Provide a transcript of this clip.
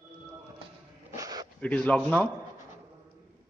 It is locked now.